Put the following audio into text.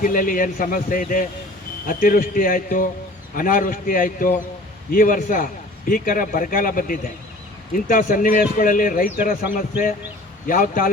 ಜಿಲ್ಲೆಯಲ್ಲಿ ಏನು ಸಮಸ್ಯೆ ಇದೆ, ಅತಿವೃಷ್ಟಿ ಆಯಿತು, ಅನಾವೃಷ್ಟಿ ಆಯಿತು, ಈ ವರ್ಷ ಭೀಕರ ಬರಗಾಲ ಬಂದಿದೆ. ಇಂಥ ಸನ್ನಿವೇಶಗಳಲ್ಲಿ ರೈತರ ಸಮಸ್ಯೆ ಯಾವ ತಾಲೂಕು.